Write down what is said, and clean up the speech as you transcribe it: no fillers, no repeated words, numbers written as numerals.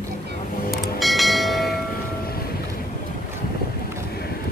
(no speech)